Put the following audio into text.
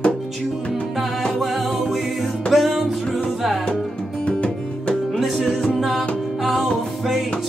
But you and I, well, we've been through that. And this is not our fate.